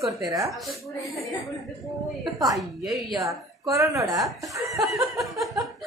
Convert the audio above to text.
ಕೊಡ್ತೀರಾ? ಅಯ್ಯಯ್ಯ, ಕೊರೋನೋಡ.